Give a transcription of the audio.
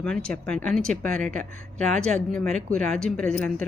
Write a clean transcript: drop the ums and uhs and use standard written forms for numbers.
అని చెప్పండి అని చెప్పారట. రాజాజ్ఞ మేరకు రాజ్యం ప్రజలందరూ.